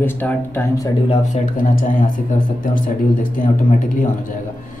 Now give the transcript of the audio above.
Start time schedule आप set करना चाहें यहाँ से कर सकते हैं और शेड्यूल देखते हैं ऑटोमेटिकली ऑन हो जाएगा।